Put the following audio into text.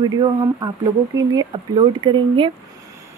Video हम आप लोगों के लिए अपलोड करेंगे।